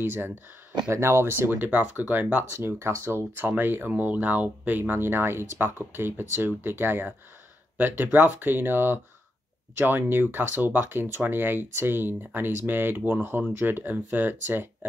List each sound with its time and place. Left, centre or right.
0.0 s speech: right
0.8 s speech: right